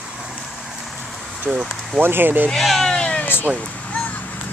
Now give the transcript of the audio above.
Do one-handed swing.